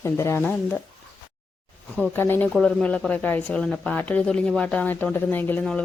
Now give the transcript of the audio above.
എന്തരാണ് എന്ത്. കണ്ണിന് കുളിർമയുള്ള കുറേ കാഴ്ചകളുണ്ട്. പാട്ടൊരു തുളിഞ്ഞ പാട്ടാണ് ഇട്ടുകൊണ്ടിരുന്നതെങ്കിലും നമ്മൾ.